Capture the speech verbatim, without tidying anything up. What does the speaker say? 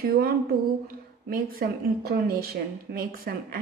If you want to make some inclination, make some